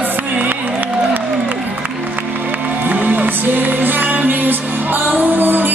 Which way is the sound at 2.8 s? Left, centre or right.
Right.